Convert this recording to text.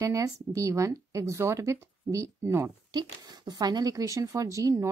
As B1 XOR with B naught, ठीक। तो final equation for G not.